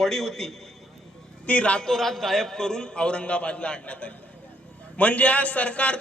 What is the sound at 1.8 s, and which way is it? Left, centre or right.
A man's voice, centre.